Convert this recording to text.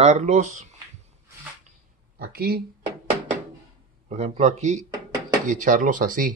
Aquí, por ejemplo aquí, y echarlos así.